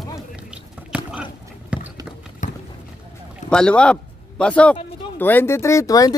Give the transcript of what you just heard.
Follow up. Pasok. 23-20.